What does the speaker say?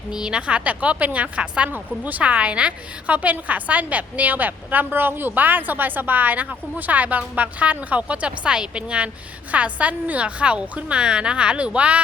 นี้นะคะ แต่ก็เป็นงานขาสั้นของคุณผู้ชายนะเขาเป็นขาสั้นแบบแนวแบบรำรองอยู่บ้านสบายๆนะคะ คุณผู้ชายบางท่านเขาก็จะใส่เป็นงานขาสั้นเหนือเข่าขึ้นมานะคะ หรือว่า